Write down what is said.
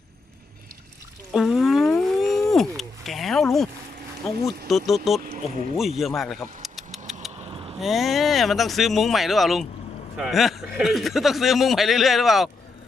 โอ้ แก้วลุง โอ้ตุดตุดตุดโอ้โหเยอะมากเลยครับ เอ๊ะมันต้องซื้อมุ้งใหม่หรือเปล่าลุง ใช่ ต้องซื้อมุ้งใหม่เรื่อยๆหรือเปล่า?